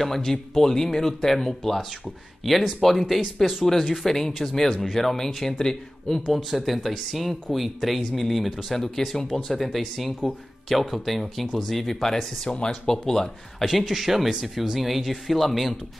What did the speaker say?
Chama de polímero termoplástico. E eles podem ter espessuras diferentes mesmo, geralmente entre 1,75 e 3 milímetros, sendo que esse 1,75, que é o que eu tenho aqui, inclusive, parece ser o mais popular. A gente chama esse fiozinho aí de filamento.